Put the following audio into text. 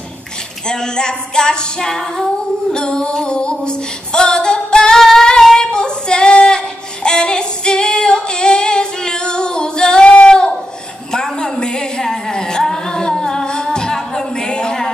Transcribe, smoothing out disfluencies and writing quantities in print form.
Them that's got shall lose. For the Bible said, and it still is news. Oh, Mama may have, Papa may have.